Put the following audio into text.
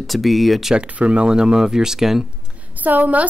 To be checked for melanoma of your skin? So most